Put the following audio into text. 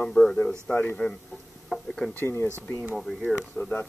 There was not even a continuous beam over here, so that